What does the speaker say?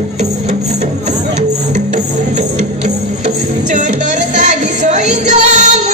चोतर दागी सोई।